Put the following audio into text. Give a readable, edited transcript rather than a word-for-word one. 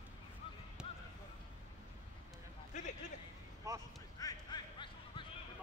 Clip it, clip it. Pass.